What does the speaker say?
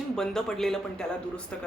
बंद पडलेलं पण त्याला दुरुस्त.